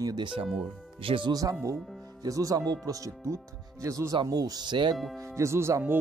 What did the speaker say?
Desse amor. Jesus amou. Jesus amou prostituta, Jesus amou o cego, Jesus amou